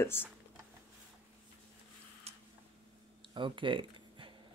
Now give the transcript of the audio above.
Okay.